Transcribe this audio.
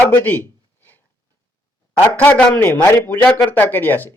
બધી આખા ગામને મારી પૂજા કરતા કર્યા છે.